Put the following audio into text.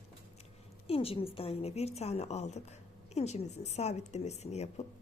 İncimizden yine bir tane aldık. İncimizin sabitlemesini yapıp.